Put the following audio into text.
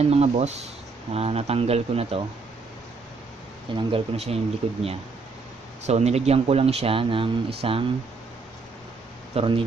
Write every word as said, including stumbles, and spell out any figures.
Mga boss, uh, natanggal ko na to. Tinanggal ko na siya yung likod niya. So nilagyan ko lang siya ng isang tornilyo.